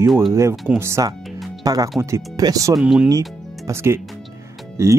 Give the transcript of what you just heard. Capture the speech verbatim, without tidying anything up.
Yon rèv konsa, pa rakonte pèsòn moun li, paske li.